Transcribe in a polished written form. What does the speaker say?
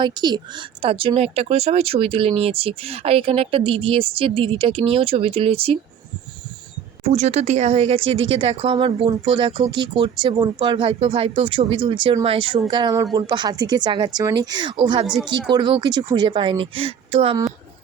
হয় কি, তার জন্য একটা করে সবাই ছবি তুলে নিয়েছি। আর এখানে একটা দিদি এসছে, দিদিটাকে নিয়েও ছবি তুলেছি। পুজো তো দেওয়া হয়ে গেছে। এদিকে দেখো আমার বোনপো দেখো কি করছে, বোনপো আর ভাইপো, ভাইপো ছবি তুলছে ওর মায়ের সঙ্গে, আর আমার বোনপো হাতিকে চাগাচ্ছে, মানে ও ভাবছে কী করবে, ও কিছু খুঁজে পায়নি। তো।